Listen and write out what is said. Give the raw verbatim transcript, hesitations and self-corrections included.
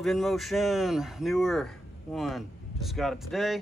InMotion, newer one. Just got it today.